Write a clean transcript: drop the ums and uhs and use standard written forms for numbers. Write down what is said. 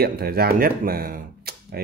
Tiệm thời gian nhất mà.